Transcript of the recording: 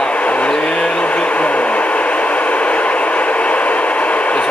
A little bit more.